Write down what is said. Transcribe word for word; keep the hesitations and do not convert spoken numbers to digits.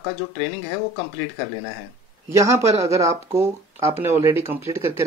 का जो ट्रेनिंग है वो कंप्लीट कर लेना है। यहाँ पर अगर आपको आपने ऑलरेडी कंप्लीट करके।